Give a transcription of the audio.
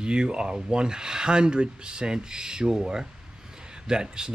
You are 100% sure that it's